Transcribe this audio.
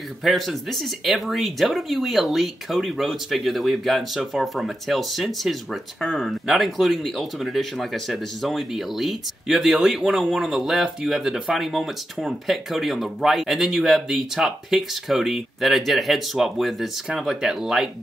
Comparisons. This is every WWE Elite Cody Rhodes figure that we have gotten so far from Mattel since his return, not including the Ultimate Edition. Like I said, this is only the Elite. You have the Elite 101 on the left, you have the Defining Moments Torn Pet Cody on the right, and then you have the Top Picks Cody that I did a head swap with. It's kind of like that light